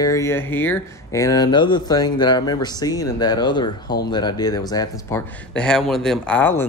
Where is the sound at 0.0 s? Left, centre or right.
Centre.